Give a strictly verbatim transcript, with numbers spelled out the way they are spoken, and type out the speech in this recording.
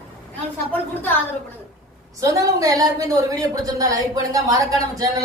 எங்களுக்கு சப்போர்ட் கொடுத்து ஆதரவு பண்ணுங்க. சொந்தங்கள் உங்க எல்லாருக்குமே இந்த ஒரு வீடியோ பிடிச்சிருந்தா லைக் பண்ணுங்க. மறக்காம நம்ம சேனல்.